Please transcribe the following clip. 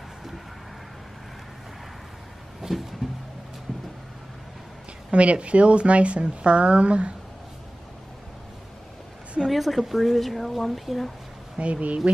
I mean, it feels nice and firm. Maybe it's like a bruise or a lump, you know? Maybe. We